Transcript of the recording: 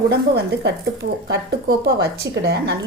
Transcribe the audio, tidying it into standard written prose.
உடம்பு வந்து கட்டுக்கோப்பாக வச்சுக்கிட நல்ல.